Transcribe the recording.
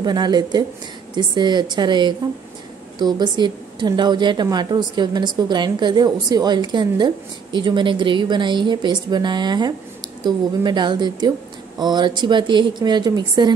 बना लेते, जिससे अच्छा रहेगा। तो बस ये ठंडा हो जाए टमाटर, उसके बाद मैंने इसको ग्राइंड कर दिया। उसी ऑयल के अंदर ये जो मैंने ग्रेवी बनाई है, पेस्ट बनाया है, तो वो भी मैं डाल देती हूँ। और अच्छी बात यह है कि मेरा जो मिक्सर है।